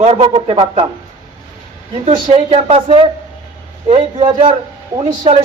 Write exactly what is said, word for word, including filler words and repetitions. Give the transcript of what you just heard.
গর্ব করতে পারতাম। কিন্তু সেই ক্যাম্পাসে এই দুই হাজার উনিশ সালে।